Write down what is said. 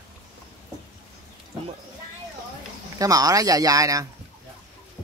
Cái mỏ nó dài dài nè.